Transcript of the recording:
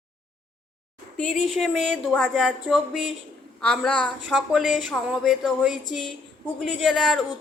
30শে মে 2024 আমরা সকলে সমবেত হয়েছি হুগলি জেলার।